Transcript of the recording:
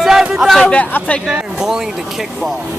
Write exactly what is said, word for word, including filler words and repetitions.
I'll take that. I'll take that. From bowling to kickball.